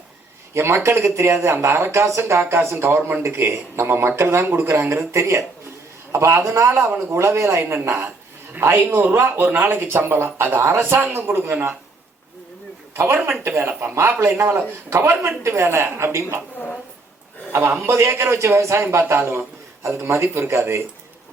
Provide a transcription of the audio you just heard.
என் மக்களுக்கு தெரியாது. அந்த அரைக்காசும் காக்காசும் கவர்மெண்ட்டுக்கு நம்ம மக்கள் தான் கொடுக்குறாங்கிறது தெரியாது. அப்ப அதனால அவனுக்கு உளவியலா என்னன்னா, 500 ரூபா ஒரு நாளைக்கு சம்பளம், அது அரசாங்கம் கொடுக்குதுன்னா கவர்மெண்ட் வேலைப்பா. மாப்பிள்ளை என்ன வேலை? கவர்மெண்ட் வேலை அப்படிம்பா. அவன் 50 ஏக்கர் வச்சு விவசாயம் பார்த்தாலும் அதுக்கு மதிப்பு இருக்காது.